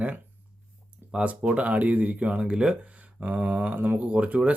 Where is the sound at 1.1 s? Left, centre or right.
Right.